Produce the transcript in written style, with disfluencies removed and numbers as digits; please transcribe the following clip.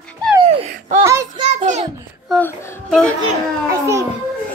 Oh, I got him. Oh, It's okay. I saved him.